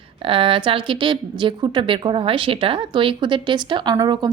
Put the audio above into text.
চাল কেটে যে খুদটা বের করা হয় সেটা। তো এই খুদের টেস্টটা অন্যরকম।